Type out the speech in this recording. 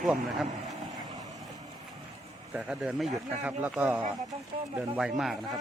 ท่วมเลยครับ แต่ก็เดินไม่หยุดนะครับ แล้วก็เดินไวมากนะครับ